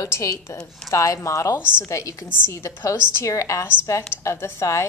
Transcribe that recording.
Rotate the thigh model so that you can see the posterior aspect of the thigh.